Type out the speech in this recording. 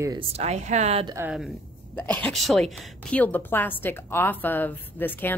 Used. I had actually peeled the plastic off of this canvas.